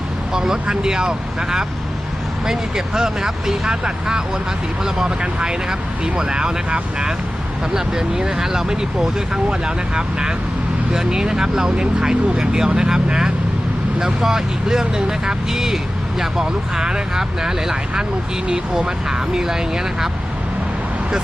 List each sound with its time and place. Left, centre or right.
0.3 s speech: centre